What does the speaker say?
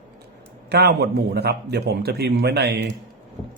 9 หมวดหมู่นะครับ เดี๋ยวผมจะพิมพ์ไว้ใน